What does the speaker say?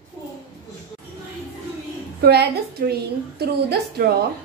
Thread the string through the straw.